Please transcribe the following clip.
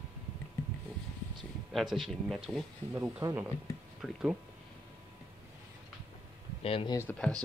That's actually metal cone on it. Pretty cool. And here's the passive.